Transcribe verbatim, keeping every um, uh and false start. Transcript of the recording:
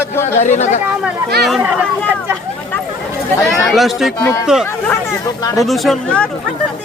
घरी नका. प्लास्टिक मुक्त, प्रदूषण मुक्त.